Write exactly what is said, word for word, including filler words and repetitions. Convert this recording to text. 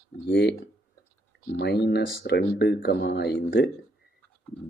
ஏ minus ரெண்டு comma ஐந்து.